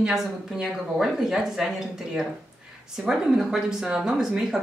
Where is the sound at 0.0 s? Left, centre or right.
Centre.